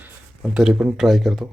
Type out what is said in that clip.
पण तरी पण ट्राय करतो.